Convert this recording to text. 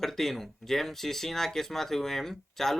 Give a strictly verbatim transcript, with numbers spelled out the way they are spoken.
ભરતીનું જેમ સીસીના કેસમાં થયું એમ ચાલુ.